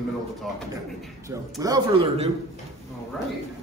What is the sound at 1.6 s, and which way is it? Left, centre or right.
Speech, centre.